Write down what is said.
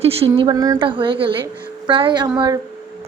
সিন্নি বানানোটা হয়ে গেলে প্রায় আমার।